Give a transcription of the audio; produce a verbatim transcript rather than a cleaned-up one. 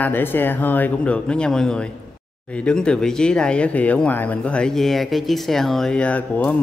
Để xe hơi cũng được nữa nha mọi người. Thì đứng từ vị trí đây thì ở ngoài mình có thể ve cái chiếc xe hơi của.